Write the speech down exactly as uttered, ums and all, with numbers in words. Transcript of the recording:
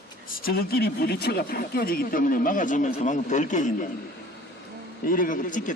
저거끼리 부딪혀가 다 깨지기 때문에 막아주면 그만큼 덜 깨진다. 이래갖고 집게.